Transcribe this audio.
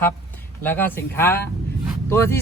ครับ แล้วก็สินค้า ตัวที่